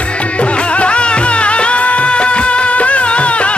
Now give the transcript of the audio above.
(no speech)